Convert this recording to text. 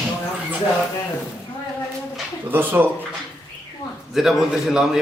তো দর্শক, যেটা বলতেছিলাম।